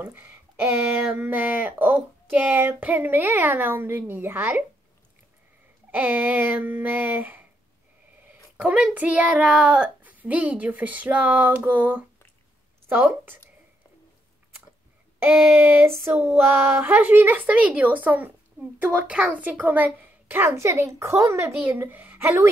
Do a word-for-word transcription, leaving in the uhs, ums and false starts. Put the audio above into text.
Um, och eh, prenumerera gärna om du är ny här. Um, kommentera videoförslag och sånt. Eh, så uh, hörs vi i nästa video som då kanske kommer, kanske den kommer bli en Halloween.